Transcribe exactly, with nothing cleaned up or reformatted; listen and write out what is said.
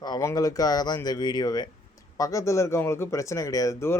அவங்களுக்காக தான் இந்த வீடியோவே. பக்கத்தில் இருக்கவங்களுக்கு பிரச்சனை கிடையாது. தூரம்.